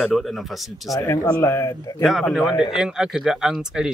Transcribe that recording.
Da waɗannan facilities da In Allah ya yarda. Dan abin ne wanda in aka ga an tsare.